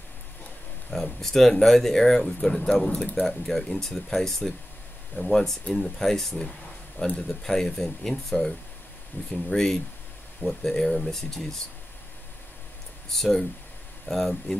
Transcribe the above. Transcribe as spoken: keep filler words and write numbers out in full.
Um, we still don't know the error. We've got to double click that and go into the payslip. And once in the payslip, under the pay event info, we can read what the error message is. So um, in